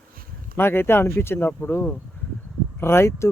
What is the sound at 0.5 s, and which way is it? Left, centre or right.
Speech, left.